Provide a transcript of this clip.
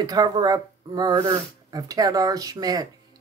The cover-up murder of Ted R. Schmidt.